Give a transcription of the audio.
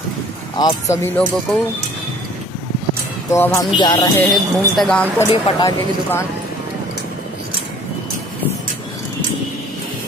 आप सभी लोगों को। तो अब हम जा रहे हैं घूमते गांव पर, ये पटाखे की दुकान।